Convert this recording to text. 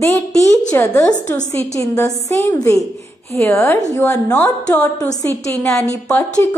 They teach others to sit in the same way. Here you are not taught to sit in any particular.